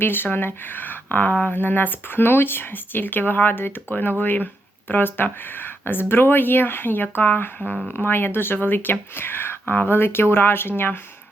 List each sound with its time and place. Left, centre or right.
0.0 s speech: left